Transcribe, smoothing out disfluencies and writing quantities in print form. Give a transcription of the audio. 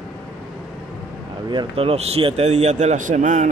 Abierto los 7 días de la semana.